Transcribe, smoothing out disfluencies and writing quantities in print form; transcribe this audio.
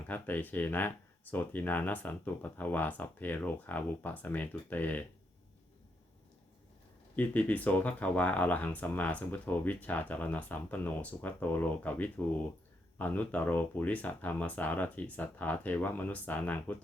saṅghatejena sotthinā nassantupaddavā sabbe rogā vūpasamentu te. Itipi so bhagavā arahaṃ sammāsambuddho vijjācaraṇasampanno sugato lokavidū anuttaro purisadammasārathi satthā devamanussānaṃ buddho.